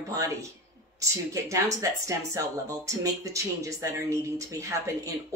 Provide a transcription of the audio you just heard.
Body to get down to that stem cell level to make the changes that are needing to be happen in